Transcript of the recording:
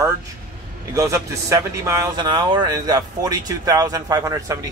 It goes up to 70 miles an hour and it's got 42,570.